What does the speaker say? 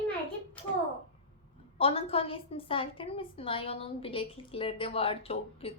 Adı Po. Onun kolyesini düzeltir misin? Ay, onun bileklikleri de var, çok güzel.